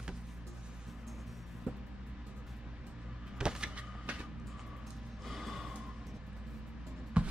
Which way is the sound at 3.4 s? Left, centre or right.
Centre.